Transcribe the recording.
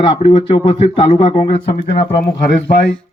આપણી વચ્ચે ઉપસ્થિત તાલુકા કોંગ્રેસ સમિતિના પ્રમુખ હરેશભાઈ.